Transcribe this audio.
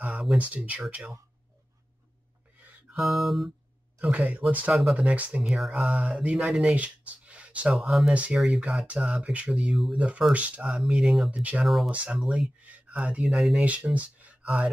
Winston Churchill. Okay, let's talk about the next thing here, the United Nations. So on this here, you've got a picture of the first meeting of the General Assembly at the United Nations. It